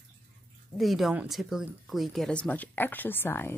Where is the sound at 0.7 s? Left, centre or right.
Centre.